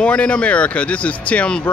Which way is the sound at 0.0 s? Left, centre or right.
Left.